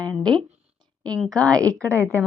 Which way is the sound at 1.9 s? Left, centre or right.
Right.